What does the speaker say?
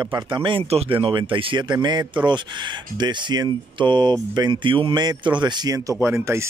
Apartamentos de 97 metros, de 121 metros, de 145.